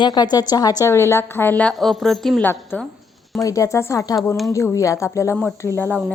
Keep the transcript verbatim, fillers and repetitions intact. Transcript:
संध्याकाळच्या चहाच्या वेळेला खायला अप्रतिम लागतं. मैद्याचा साठा बनवून घेऊयात आपल्याला मटरीला लावण्या.